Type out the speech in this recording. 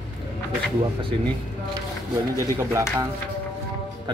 Terus dua ke sini, duanya jadi ke belakang.